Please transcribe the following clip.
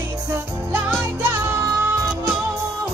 To lie down.